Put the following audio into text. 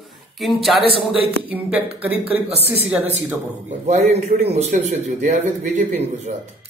कि इन चारों समुदाय की इम्पैक्ट करीब करीब 80 से ज्यादा सीटों पर होगी। But why are you including Muslims with you? They are with BJP in Gujarat.